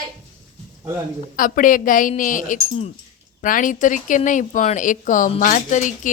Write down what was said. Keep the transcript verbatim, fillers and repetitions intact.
આપણે ગાયને એક પ્રાણી તરીકે નહીં પણ એક મા તરીકે.